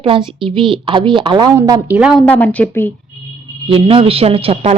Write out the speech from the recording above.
Plans ఇవి అవి, అలా ఉందాం ఇలా ఉందాం అని చెప్పి ఎన్నో విషయాలు చెప్పాలి.